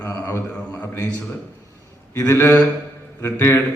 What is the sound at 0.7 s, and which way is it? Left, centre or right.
Speech, left.